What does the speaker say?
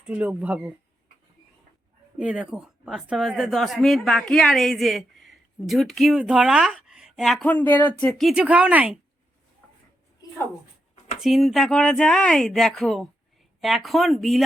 একটু লোক ভাবো। এই দেখো 5টা বাজতে 10 মিনিট বাকি, আর এই যে ঝুটকি ধরা এখন বেরোচ্ছে। কিছু খাও নাই? কি খাবো? চিন্তা করা যায়? দেখো এখন।